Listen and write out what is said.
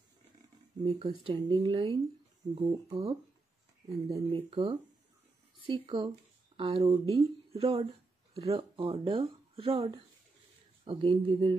Make a standing line, go up and then make a C curve. R-O-D, rod, R-O-D, rod. Again we will